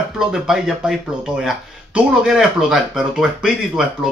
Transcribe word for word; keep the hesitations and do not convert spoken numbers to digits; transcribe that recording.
Explote el país, ya el país explotó ya. Tú no quieres explotar, pero tu espíritu explotó.